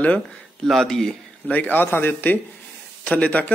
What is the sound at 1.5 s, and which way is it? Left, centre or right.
Speech, left.